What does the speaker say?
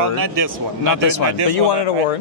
Well, not this one. Not this one. But you won an award.